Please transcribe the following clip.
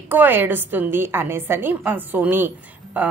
ఎక్కువ ఏడుస్తుంది అనేసని సోనీ.